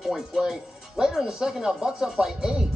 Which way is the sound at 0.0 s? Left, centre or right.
Centre.